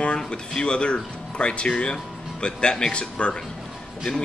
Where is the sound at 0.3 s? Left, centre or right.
Left.